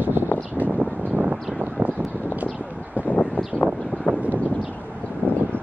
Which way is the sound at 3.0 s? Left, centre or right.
Left.